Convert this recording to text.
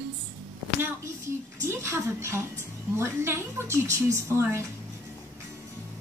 Now, if you did have a pet, what name would you choose for it?